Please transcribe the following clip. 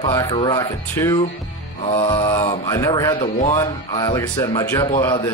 Pocket Rocket 2. I never had the 1. Like I said, my Jetboil had the